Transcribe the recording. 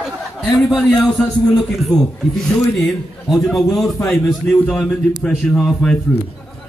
Everybody else, that's what we're looking for. If you join in, I'll do my world famous Neil Diamond impression halfway through.